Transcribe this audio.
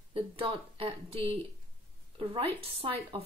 The dot at the right side of